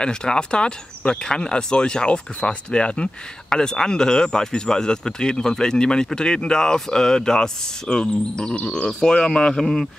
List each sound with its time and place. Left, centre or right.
0.0 s speech: centre
8.8 s speech: centre